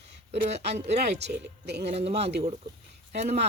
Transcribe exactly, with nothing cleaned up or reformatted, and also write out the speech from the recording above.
ഒരു ഒരാഴ്ചയിൽ ഇത് ഇങ്ങനെ ഒന്ന് മാന്തി കൊടുക്കും. അങ്ങനെ ഒന്ന്.